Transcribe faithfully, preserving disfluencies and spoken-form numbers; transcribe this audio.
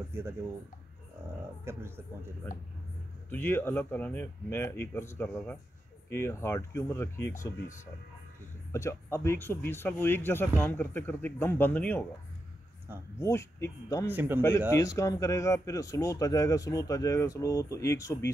लगती है ताकि वो कैपिलरीज तक पहुँचे। हाँ जी। तो ये अल्लाह ताला ने, मैं एक अर्ज़ कर रहा था कि हार्ट की उम्र रखी है एक सौ बीस साल। अच्छा, अब एक सौ बीस साल वो एक जैसा काम करते करते एकदम बंद नहीं होगा। हाँ। वो एकदम पहले तेज़ काम करेगा, फिर स्लो होता जाएगा, स्लो होता जाएगा, स्लो, तो एक सौ बीस।